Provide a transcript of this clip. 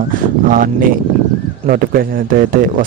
అన్ని నోటిఫికేషన్ అయితే.